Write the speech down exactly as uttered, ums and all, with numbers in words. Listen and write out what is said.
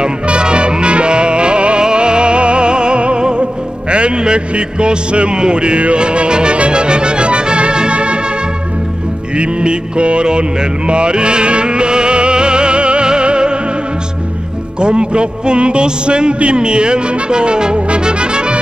Fama en México se murió. Y mi coronel Mariles, con profundo sentimiento.